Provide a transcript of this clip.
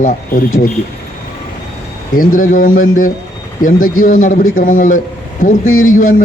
ഒരു ചോദ്യം. കേന്ദ്ര ഗവൺമെൻറ് എന്തൊക്കെയോ നടപടിക്രമങ്ങൾ പൂർത്തീകരിക്കുവാൻ.